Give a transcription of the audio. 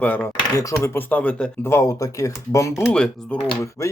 Якщо ви поставите два отаких бамбули здорових, ви